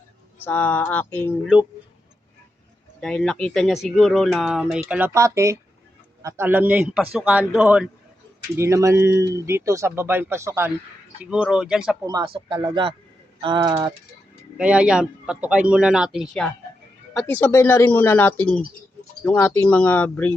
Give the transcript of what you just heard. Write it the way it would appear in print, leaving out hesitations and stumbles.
Sa aking loop. Dahil nakita niya siguro na may kalapate at alam niya yung pasukan doon. Hindi naman dito sa baba yung pasukan. Siguro dyan siya pumasok talaga. At kaya yan, patukain muna natin siya. At isabay na rin muna natin yung ating mga breed.